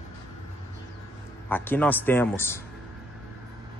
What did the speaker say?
Aqui nós temos